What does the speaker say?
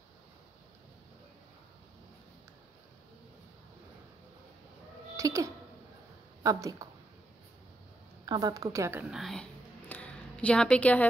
ठीक है, अब देखो, अब आपको क्या करना है, यहाँ पे क्या है?